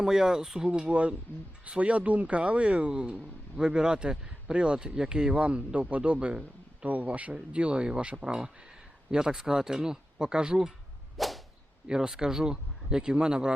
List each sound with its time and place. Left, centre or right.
0.0 s speech: centre
6.8 s speech: right; by 10.7 s centre
11.2 s whip: centre
11.9 s speech: centre